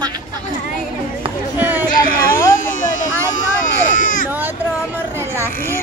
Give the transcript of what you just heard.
Ay, no, mire, nosotros vamos relajitos.